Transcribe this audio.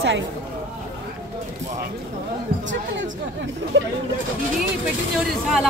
ఇది పెట్టింది ఎవరు తెలుసా?